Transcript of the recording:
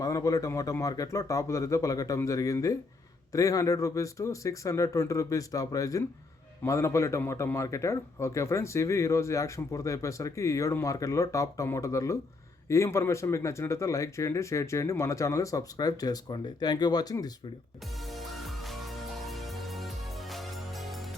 Madanapalle tomato మార్కెట్లో top ధర అయితే పలకటం జరిగింది. ₹300 to ₹620 top price in Madanapalle tomato market. Okay friends, ఇవి ఈరోజు యాక్షన్ పూర్తయిపోయేసరికి ఈ ఏడు మార్కెట్లో టాప్ టమోటా ధరలు. ఈ ఇన్ఫర్మేషన్ మీకు నచ్చినట్టయితే లైక్ చేయండి, షేర్ చేయండి, మన ఛానల్ని సబ్స్క్రైబ్ చేసుకోండి. Thank you watching this video.